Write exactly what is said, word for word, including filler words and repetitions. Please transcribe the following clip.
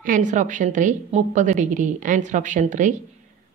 Answer option three, മുപ്പത് degree. Answer option three.